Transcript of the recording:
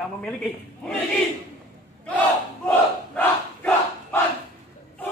Memiliki.